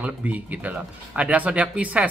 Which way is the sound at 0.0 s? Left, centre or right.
Right.